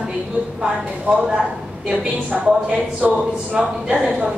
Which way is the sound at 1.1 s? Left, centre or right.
Right.